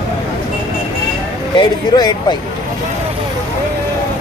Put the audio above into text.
8085.